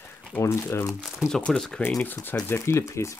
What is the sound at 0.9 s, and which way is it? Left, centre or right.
Speech, centre.